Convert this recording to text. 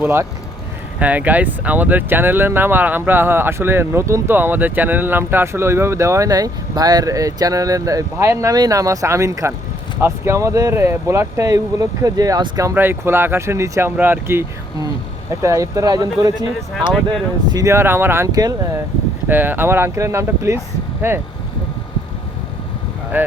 Blog. হ্যাঁ guys, আমাদের চ্যানেলের নাম, আর আমরা আসলে নতুন তো আমাদের চ্যানেলের নামটা আসলে ওইভাবে দেওয়া হয় নাই। ভাইয়ের চ্যানেলের ভাইয়ের নামেই নাম আছে আমিন খান। আজকে আমাদের ব্লগটা এই উপলক্ষে যে আজকে আমরা এই খোলা আকাশের নিচে আমরা আর কি একটা ইফতারের আয়োজন করেছি। আমাদের সিনিয়র আমার আঙ্কেল, আমার আঙ্কেলের নামটা প্লিজ। হ্যাঁ।